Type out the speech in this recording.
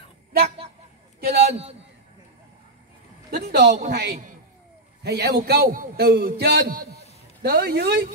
Đắc. Cho nên tín đồ của thầy, thầy dạy một câu từ trên tới dưới.